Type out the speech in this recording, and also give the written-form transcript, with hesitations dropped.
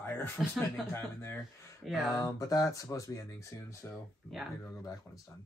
From spending time in there. Yeah. But that's supposed to be ending soon, so maybe I'll go back when it's done.